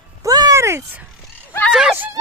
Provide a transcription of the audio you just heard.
Перець! Це ж.